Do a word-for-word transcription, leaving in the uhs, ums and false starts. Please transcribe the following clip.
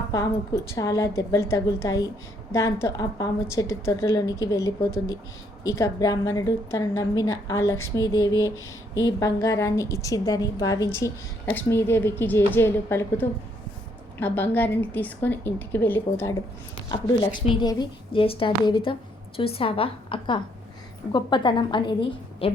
పాముకు చాలా దెబ్బలు తగులుతాయి. దాంతో ఆ పాము చెట్టు తొర్రలోనికి వెళ్ళిపోతుంది. ఇక బ్రాహ్మణుడు తను నమ్మిన ఆ లక్ష్మీదేవియే ఈ బంగారాన్ని ఇచ్చిందని భావించి లక్ష్మీదేవికి జేజేలు పలుకుతూ ఆ బంగారాన్ని తీసుకొని ఇంటికి వెళ్ళిపోతాడు. అప్పుడు లక్ష్మీదేవి జ్యేష్ఠాదేవితో, చూసావా అక్క, గొప్పతనం అనేది.